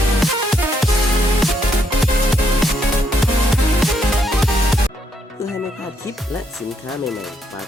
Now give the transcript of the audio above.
เพื่อให้ไม่พลาดคลิปและสินค้าใหม่ๆฝาก